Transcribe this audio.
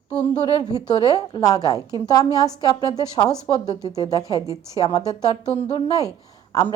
তন্দুরের ভিতরে লাগায়, কিন্তু আমি আজকে আপনাদের সহজ পদ্ধতিতে দেখাই দিচ্ছি। আমাদের তো আর তন্দুর নাই, আমরা।